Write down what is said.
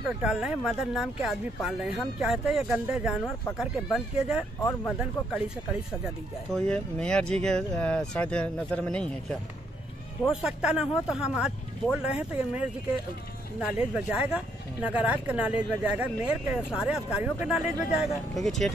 डाल रहे हैं, मदन नाम के आदमी पाल रहे हैं। हम चाहते हैं ये गंदे जानवर पकड़ के बंद किए जाए और मदन को कड़ी से कड़ी सजा दी जाए। तो ये मेयर जी के शायद नज़र में नहीं है क्या? हो सकता ना हो तो हम आज बोल रहे हैं तो ये मेयर जी के नॉलेज में जाएगा, नगराज के नॉलेज में जाएगा, मेयर के सारे अधिकारियों के नॉलेज में जाएगा। क्योंकि क्षेत्र।